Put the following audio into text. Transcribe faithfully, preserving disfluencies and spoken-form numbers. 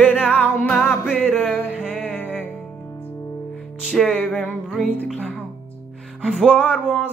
And now my bitter hands, shaving breathe the clouds of what was.